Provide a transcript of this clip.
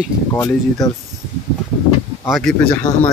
College इधर आगे पे जहाँ हमारी।